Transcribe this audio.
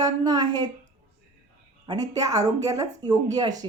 अन्न आहेत आणि त्या आरोग्यालाच योग्य असे.